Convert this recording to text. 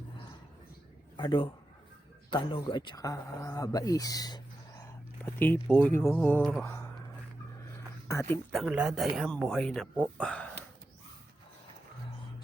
Ano, talog at saka mais. Pati po yung ating tanglad ay buhay na po.